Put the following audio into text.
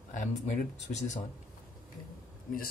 I am going to switch this on. Okay, let me just